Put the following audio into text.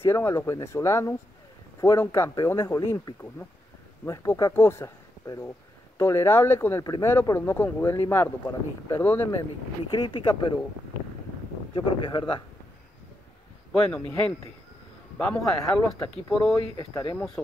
A los venezolanos, fueron campeones Olímpicos, ¿no? No es poca cosa, pero tolerable con el primero, pero no con Rubén Limardo para mí. Perdónenme mi crítica, pero yo creo que es verdad. Bueno, mi gente, vamos a dejarlo hasta aquí por hoy. Estaremos